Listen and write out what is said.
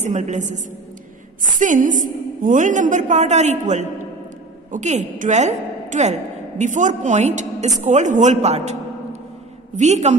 Decimal places. Since whole number part are equal, okay, 12, 12, before point is called whole part. We